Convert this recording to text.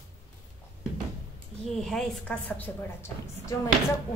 ये है इसका सबसे बड़ा चांस जो मेरे से।